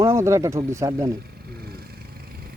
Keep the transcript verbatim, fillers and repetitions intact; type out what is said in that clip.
ওনার মধ্যে একটা ঠোক দিচ্ছে আড্ডা নেই।